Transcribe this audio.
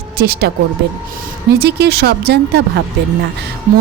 চেষ্টা করবেন। নিজেকে সবজান্তা ভাববেন না।